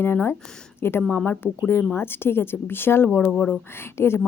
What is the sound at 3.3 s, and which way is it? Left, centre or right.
Speech, left.